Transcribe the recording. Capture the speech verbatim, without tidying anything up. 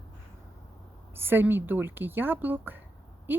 Самі дольки яблук. І